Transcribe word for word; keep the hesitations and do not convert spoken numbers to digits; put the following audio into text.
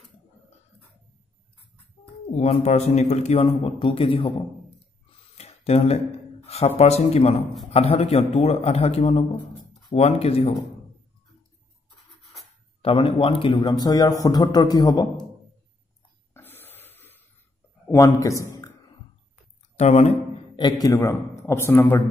One percent equal কিমান হ'ব? Two KG হ'ব। তেনেহ'লে হাফ পাৰ্চেণ্ট কিমান হ'ব? আধাটো কিমান? টুৰ আধা কিমান হ'ব? ওৱান কেজি হ'ব। তাৰমানে ওৱান কিলোগ্ৰাম। চ' ইয়াৰ শুদ্ধ উত্তৰ কি হ'ব? ওৱান কেজি, তাৰমানে এক kilogram, option number.